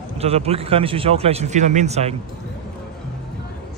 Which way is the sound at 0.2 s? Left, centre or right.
Centre.